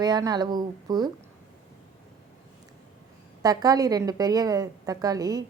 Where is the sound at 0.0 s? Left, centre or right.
Centre.